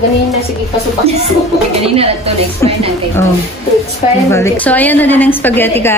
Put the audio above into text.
Ganina, sige, paso-paso. Ganina na to, na-expire na kay. Oh. Expire. Balik. So, ayan na din ang spaghetti.